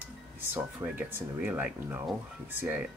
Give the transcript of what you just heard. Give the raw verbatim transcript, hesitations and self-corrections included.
the software gets in the way, like now. You see I